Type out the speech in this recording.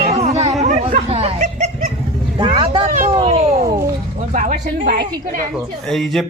দাদা তো ওর বাবার সঙ্গে বাইকে করে আনছে। এই যে।